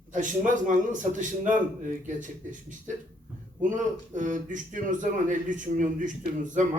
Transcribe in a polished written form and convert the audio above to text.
Taşınmaz malının satışından gerçekleşmiştir. Bunu düştüğümüz zaman 53 milyon düştüğümüz zaman.